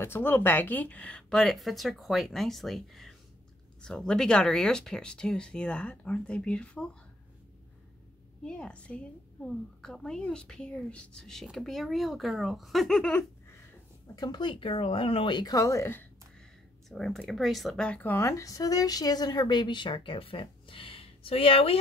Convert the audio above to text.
It's a little baggy, but it fits her quite nicely. So Libby got her ears pierced too. See that? Aren't they beautiful? Yeah, see? Oh, got my ears pierced so she could be a real girl. A complete girl. I don't know what you call it. So we're going to put your bracelet back on. So there she is in her baby shark outfit. So yeah, we